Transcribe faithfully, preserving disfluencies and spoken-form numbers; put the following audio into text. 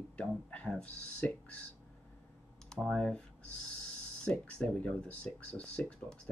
Don't have six, five, six. There we go, the six. So six blocks.